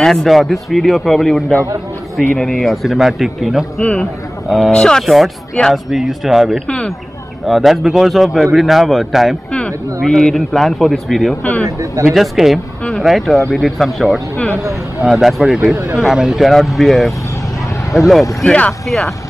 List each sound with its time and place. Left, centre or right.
0.0 s a man's voice: centre
3.8 s a man's voice: centre
4.5 s a man's voice: centre
4.7 s a man's voice: centre
5.0 s a man's voice: centre
9.5 s a sound: centre
10.0 s a man's voice: centre
11.8 s speech: right
12.1 s a man's voice: centre
14.6 s speech: right
15.0 s a man's voice: centre
18.4 s a man's voice: centre
18.7 s a man's voice: centre